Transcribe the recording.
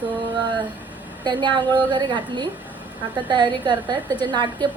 तो त्यांनी आंघोळ वगैरे घातली, आता तयारी करतायत. त्याचे नाटके.